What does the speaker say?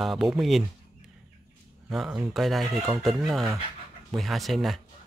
40.000. Đó, cây đây thì con tính là 12 cm nè.